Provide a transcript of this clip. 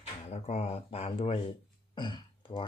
แล้วก็ตามด้วย ตัว